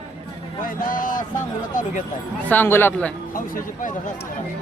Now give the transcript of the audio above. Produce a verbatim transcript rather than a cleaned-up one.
पहिला सांगोला तालुक्यात आहे. सांगोलातला आहे. हौशाची पैदास असते.